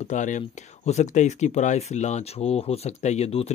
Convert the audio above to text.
बता रहे हैं। हो सकता है इसकी प्राइस लॉन्च हो, हो सकता है ये दूसरे।